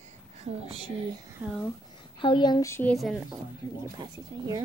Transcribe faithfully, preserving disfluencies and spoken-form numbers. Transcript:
How she, how, how young she is, and oh, your passy's right here.